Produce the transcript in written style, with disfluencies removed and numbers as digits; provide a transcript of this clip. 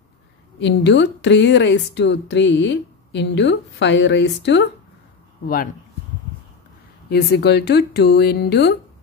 Into 3 raise to 3 into 5 raise to 1 is equal to 2 into.